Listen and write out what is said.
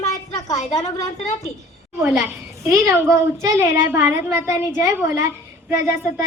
માત્ર કાયદાનો ગ્રંથ નથી. બોલાય, ત્રિરંગો ઉચ્ચ લહેરાય, ભારત માતાની જય બોલાય, પ્રજાસત્તાક.